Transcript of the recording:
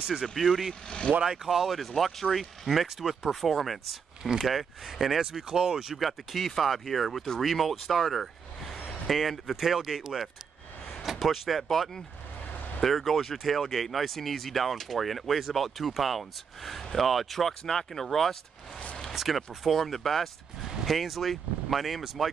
This is a beauty. What I call it is luxury mixed with performance, okay? And as we close, you've got the key fob here with the remote starter and the tailgate lift. Push that button, there goes your tailgate, nice and easy down for you, and it weighs about 2 pounds. Truck's not gonna rust. It's gonna perform the best. Haensly, my name is Mike.